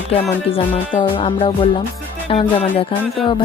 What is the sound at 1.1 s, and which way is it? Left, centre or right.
Music, left.